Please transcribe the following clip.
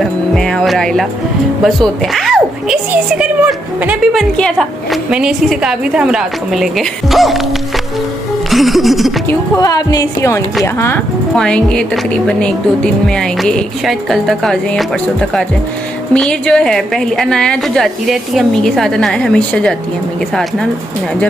मैं और आयला बस होते हैं। आओ इसी का रिमोट मैंने अभी बंद किया था, मैंने इसी से कहा भी था हम रात को मिलेंगे। क्यों को आपने इसी ऑन किया? हाँ आएंगे तकरीबन 1-2 दिन में आएंगे, एक शायद कल तक आ जाएं या परसों तक आ जाएं। मीर जो है पहले अनाया जो जाती रहती है अम्मी के साथ, अनाया हमेशा जाती है अम्मी के साथ ना, जब।